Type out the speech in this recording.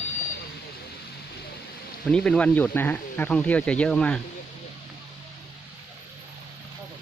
วันนี้เป็นวันหยุดนะฮะนักท่องเที่ยวจะเยอะมาก